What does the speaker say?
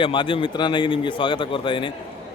ಮಾಧ್ಯಮ ಮಿತ್ರನಾಗಿ ನಿಮಗೆ ಸ್ವಾಗತ ಕೋರ್ತಾ ಇದ್ದೀನಿ.